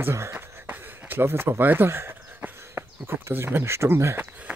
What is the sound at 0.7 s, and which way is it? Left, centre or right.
Speech, right.